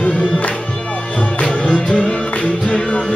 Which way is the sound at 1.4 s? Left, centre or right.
Left.